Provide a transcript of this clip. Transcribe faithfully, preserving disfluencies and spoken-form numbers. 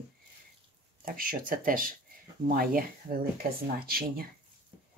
Так що це теж має велике значення.